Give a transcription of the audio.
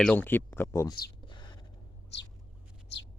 ลงคลิปครับผม